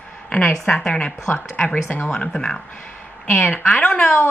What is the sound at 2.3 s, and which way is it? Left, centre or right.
Speech, centre.